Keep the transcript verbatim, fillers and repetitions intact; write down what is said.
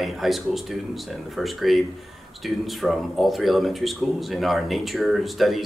High school students and the first grade students from all three elementary schools in our nature studies.